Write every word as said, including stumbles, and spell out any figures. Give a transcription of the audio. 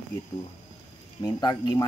Gitu. Minta gimana.